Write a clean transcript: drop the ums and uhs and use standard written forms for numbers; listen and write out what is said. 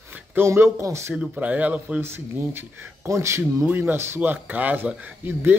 Então, o meu conselho para ela foi o seguinte: continue na sua casa e dê.